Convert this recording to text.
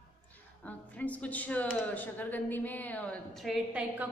Friends, कुछ शकरकंदी में thread type का।